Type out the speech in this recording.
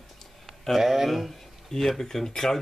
En? Hier heb ik een.